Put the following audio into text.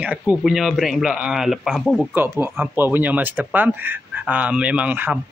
Aku punya brake pula. Lepas hampa buka hampa punya master pump, memang.